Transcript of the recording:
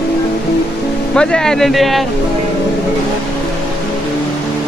मजा आएन नि यार।